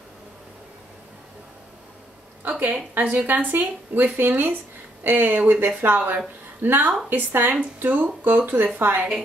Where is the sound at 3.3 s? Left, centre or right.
Right.